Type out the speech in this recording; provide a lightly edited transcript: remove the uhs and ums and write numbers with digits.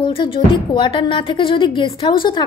বলছে যদি কোয়ার্টার না থেকে যদি গেস্ট হাউসও।